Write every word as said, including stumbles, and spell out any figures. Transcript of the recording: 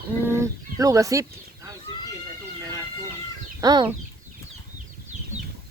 อืมลูกละสิบ เออ